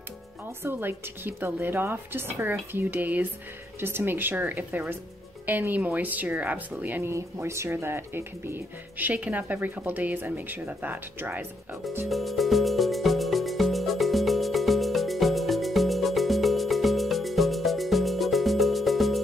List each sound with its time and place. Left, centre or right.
0.7 s a woman's voice: right
7.4 s speech: right
12.1 s music: centre